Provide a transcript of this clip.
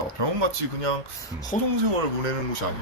병원같이 그냥 허송세월 보내는 곳이 아니라.